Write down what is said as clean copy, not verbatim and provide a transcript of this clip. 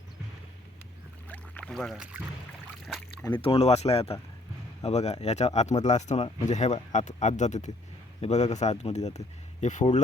हे बघा, आणि तोंड वाचलाय आता. हा बघा, याच्या आतमधला असतो ना, म्हणजे हे आत आत जातं ते. हे बघा कसं आतमध्ये जातं. हे फोडलं.